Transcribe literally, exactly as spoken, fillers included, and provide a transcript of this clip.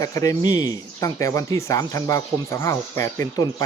Academy ตั้งแต่วันที่ สาม ธันวาคม สองห้าหกแปด เป็นต้นไป